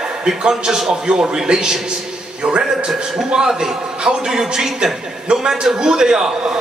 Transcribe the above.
Be conscious of your relations, your relatives. Who are they? How do you treat them? No matter who they are.